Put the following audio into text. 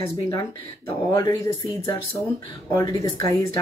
Has been done. Already the seeds are sown, already the sky is dark.